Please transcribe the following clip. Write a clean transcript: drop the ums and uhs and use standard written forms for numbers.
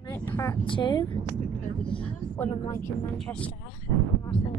Part 2 when I'm like in Manchester.